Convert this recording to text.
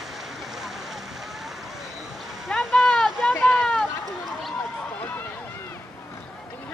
Jump ball, jump ball. Lack a little bit of like spark and energy. Do we